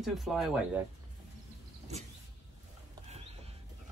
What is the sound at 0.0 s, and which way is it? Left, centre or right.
Speech, centre.